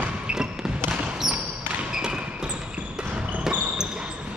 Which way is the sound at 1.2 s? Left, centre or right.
Centre.